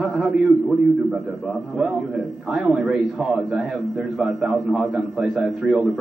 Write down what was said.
What do you do about that, Bob? How many do you have? I only raise hogs. There's about 1,000 hogs on the place. I have three older